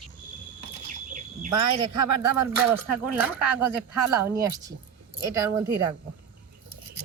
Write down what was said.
বাইরে খাবার দাবার ব্যবস্থা করলাম, কাগজের থালাও নিয়ে আসছি, এটার মধ্যেই রাখবো।